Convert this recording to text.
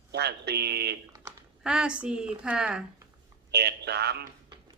54 54 ค่ะ 83